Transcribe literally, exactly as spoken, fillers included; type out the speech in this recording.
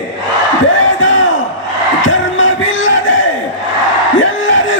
ಭೇದ ಧರ್ಮವಿಲ್ಲದೆ ಎಲ್ಲರಿಗೂ.